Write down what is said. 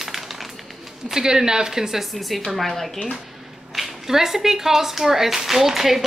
It's a good enough consistency for my liking. The recipe calls for a full